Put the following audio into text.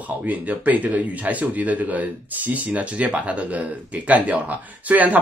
好运，就被这个羽柴秀吉的这个奇袭呢，直接把他这个给干掉了哈。虽然他。